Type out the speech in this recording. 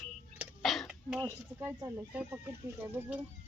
मावशीचं काय चाललंय? स्वयंपाक करते काय बघ बरं.